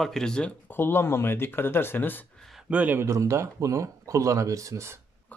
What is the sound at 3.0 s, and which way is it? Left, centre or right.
Speech, right.